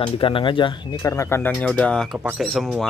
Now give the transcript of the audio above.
Di kandang aja. Ini karena kandangnya udah kepake semua.